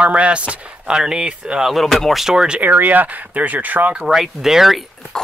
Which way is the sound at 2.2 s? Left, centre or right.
Centre.